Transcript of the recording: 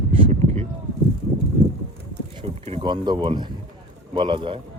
শুটকি, শুটকির গন্ধ বলা যায়।